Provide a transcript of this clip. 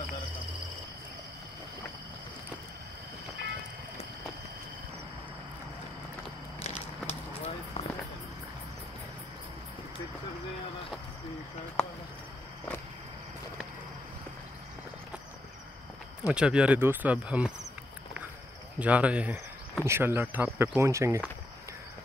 अच्छा प्यारे दोस्तों, अब हम जा रहे हैं, इंशाअल्लाह टॉप पे पहुंचेंगे।